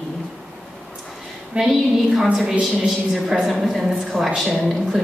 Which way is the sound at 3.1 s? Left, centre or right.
Centre.